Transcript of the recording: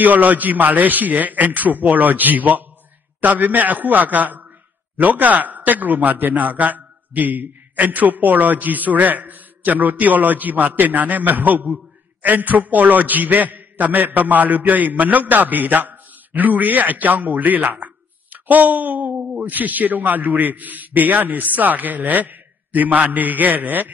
Theology မှာလည်းရှိတယ် anthropology ပေါ့။ဒါပေမဲ့အခုကလောကတက္ကသိုလ်မှာတင်တာကဒီ anthropology ဆိုရက်ကျွန်တော် theology မှာတင်တာနဲ့မဟုတ်ဘူး၊ anthropology ပဲ။ဒါပေမဲ့ဗမာလိုပြောရင်မနုဿဗေဒလူတွေရဲ့အကြောင်းကိုလေ့လာတာ။ဟိုးရှေးရှေးတုန်းကလူတွေဘေကနေစခဲ့လဲဒီမှာနေခဲ့တယ်။